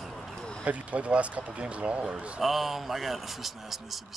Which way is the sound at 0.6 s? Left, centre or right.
Right.